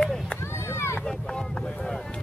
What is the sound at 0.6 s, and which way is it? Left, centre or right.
Vehicle, left.